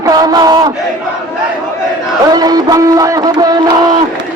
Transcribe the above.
ঠিকানা এই বাংলায় হবে না।